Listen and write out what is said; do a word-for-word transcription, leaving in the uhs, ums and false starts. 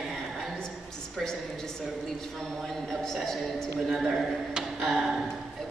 I'm just this person who just sort of leaps from one obsession to another. Um,